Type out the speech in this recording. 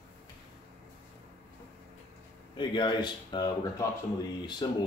Hey guys, we're going to talk some of the symbols.